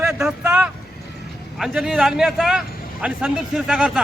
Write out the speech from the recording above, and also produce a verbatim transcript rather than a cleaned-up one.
धसचा, अंजली दालमियाचा आणि संदीप क्षीरसागरचा.